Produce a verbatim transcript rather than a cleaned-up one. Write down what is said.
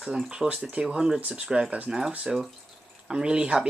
'Cause I'm close to two hundred subscribers now, so I'm really happy.